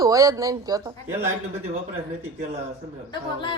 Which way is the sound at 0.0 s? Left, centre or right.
Centre.